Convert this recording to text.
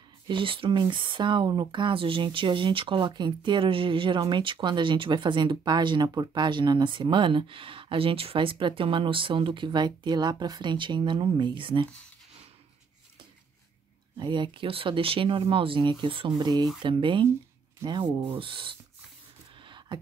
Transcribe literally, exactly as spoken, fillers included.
Registro mensal, no caso, gente, a gente coloca inteiro, geralmente quando a gente vai fazendo página por página na semana, a gente faz pra ter uma noção do que vai ter lá pra frente ainda no mês, né? Aí, aqui eu só deixei normalzinho, aqui eu sombreei também, né, os...